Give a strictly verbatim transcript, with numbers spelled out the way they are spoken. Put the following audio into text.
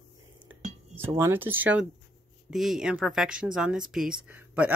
So wanted to show the imperfections on this piece, but